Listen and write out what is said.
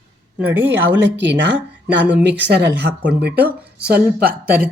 ನೋಡಿ, ಅವಲಕ್ಕಿನ ನಾನು ಮಿಕ್ಸರಲ್ಲಿ ಹಾಕ್ಕೊಂಡ್ಬಿಟ್ಟು ಸ್ವಲ್ಪ ತರಿ.